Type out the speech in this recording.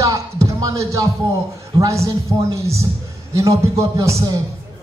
The manager for Rising Funnies, you know, big up yourself.